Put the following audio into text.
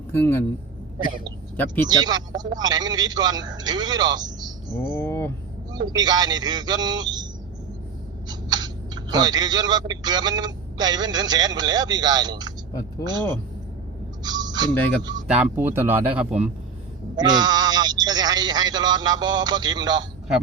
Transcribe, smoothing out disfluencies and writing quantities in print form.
คือเงินจับผิดจับ 25 ธันวาไหนมันวิดก่อน ถืกอยู่ดอก โอ้ ปีกายนี่ถืกจน ครับ โอ้ย ถืกจนว่ามันเกือบมันได้เป็นแสนๆ พุ้นแหล้วปีกายนี่ ปะโธ่ จังใดก็ตามปู่ตลอดนะครับผม เลข ก็สิให้ตลอดนะ บ่ถิ่มดอก ครับ